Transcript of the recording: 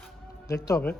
দেখতে হবে।